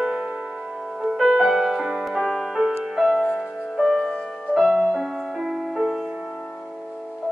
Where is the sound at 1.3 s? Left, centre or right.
Centre.